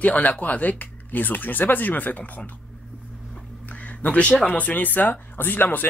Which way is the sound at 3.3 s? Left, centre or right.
Left.